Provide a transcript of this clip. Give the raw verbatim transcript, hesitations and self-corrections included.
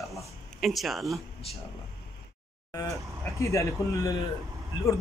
الله. إن شاء الله. إن شاء الله. أكيد يعني كل الأردن.